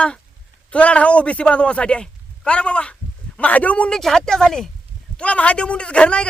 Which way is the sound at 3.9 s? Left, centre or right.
Centre.